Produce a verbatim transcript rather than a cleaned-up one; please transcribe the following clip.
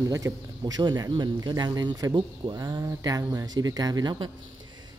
Mình có chụp một số hình ảnh mình có đăng lên Facebook của trang mà xê pê ca Vlog á.